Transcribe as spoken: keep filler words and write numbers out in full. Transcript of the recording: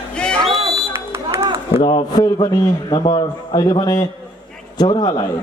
र फेरि पनि नम्बर अहिले भने जौराहालाई।